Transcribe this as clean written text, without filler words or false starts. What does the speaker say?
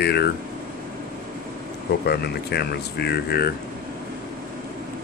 Hope I'm in the camera's view here.